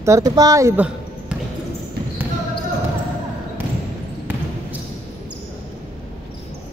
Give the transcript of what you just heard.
35.